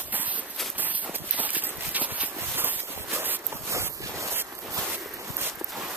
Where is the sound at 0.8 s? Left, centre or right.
Right.